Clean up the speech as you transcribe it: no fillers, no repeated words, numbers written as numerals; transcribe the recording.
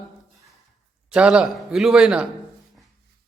చాలా విలువైన.